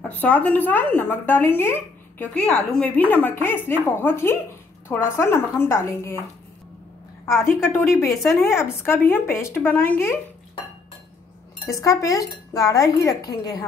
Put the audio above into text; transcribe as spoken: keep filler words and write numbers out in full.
अब स्वाद अनुसार नमक डालेंगे, क्योंकि आलू में भी नमक है इसलिए बहुत ही थोड़ा सा नमक हम डालेंगे। आधी कटोरी बेसन है, अब इसका भी हम पेस्ट बनाएंगे। इसका पेस्ट गाढ़ा ही रखेंगे हम।